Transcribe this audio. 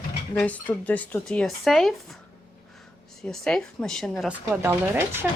Десь тут є сейф. Ось є сейф, ми ще не розкладали речі.